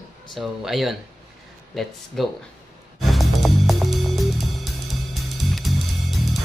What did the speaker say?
So, ayun. Let's go!